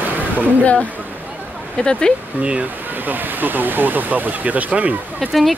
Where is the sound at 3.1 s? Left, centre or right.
Right.